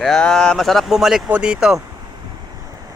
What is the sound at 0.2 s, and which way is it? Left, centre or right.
Speech, centre.